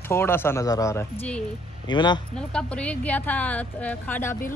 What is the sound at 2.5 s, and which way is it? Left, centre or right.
Speech, centre.